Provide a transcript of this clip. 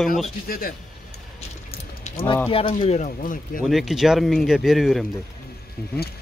Коюңуз. 12,5га берем, 12. 12,5 миңге берип берем дейт.